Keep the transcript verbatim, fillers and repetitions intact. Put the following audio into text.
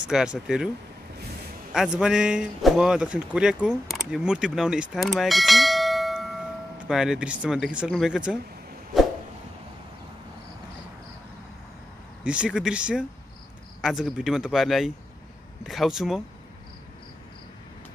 नमस्कार साथीहरू, आज भने म दक्षिण कोरियाको यो मूर्ति बनाउने स्थानमा आएको छु। तपाईहरुले दृश्यमा देखिसक्नु भएको छ यसैको दृश्य। आजको भिडियोमा तपाईहरुलाई देखाउँछु म।